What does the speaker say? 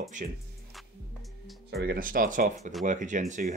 Option. So we're going to start off with the Worker Gen 2